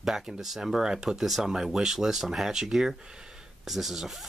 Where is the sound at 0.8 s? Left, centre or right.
Centre.